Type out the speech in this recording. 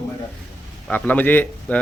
आपला म्हणजे.